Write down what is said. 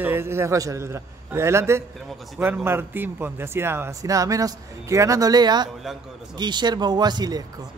Es Roger el otra. De adelante, Juan Martín Ponte, así nada más, así nada menos que ganándole a Guillermo Wasilesco.